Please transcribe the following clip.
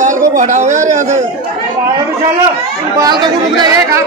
बालकों को हटाओ यार यहाँ से। बालकों को रुक जाइए।